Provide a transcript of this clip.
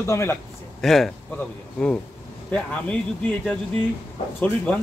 দামে লাগতেছে। হ্যাঁ, কথা বুঝি। আমি যদি এটা যদি সলিড।